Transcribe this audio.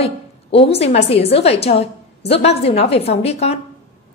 Uống gì mà xỉn dữ vậy trời, giúp bác dìu nó về phòng đi con.